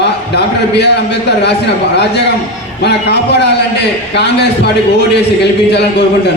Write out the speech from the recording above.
Doctor BR Ambedkar రాసిన రాజ్యాంగం మనం కాపాడాలంటే కాంగ్రెస్ పార్టీకి ఓటేసి గెలిపించాలని కోరుకుంటాను.